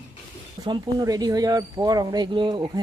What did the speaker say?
সম্পূর্ণ রেডি হয়ে যাওয়ার পর আমরা এগুলো ওখানে।